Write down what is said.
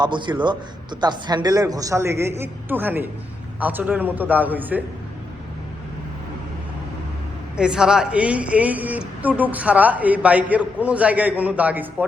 বাবু ছিল, তো তার স্যান্ডেলের ঘষা লেগে একটুখানি আঁচড়ের মতো দাগ হয়েছে। এছাড়া এই একটুটুক ছাড়া এই বাইকের কোনো জায়গায় কোনো দাগ স্পট।